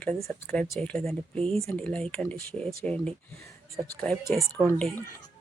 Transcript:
Subscribe చేయట్లేదండి. Please అండి, like అండి, షేర్ చేయండి, సబ్స్క్రైబ్ చేసుకోండి.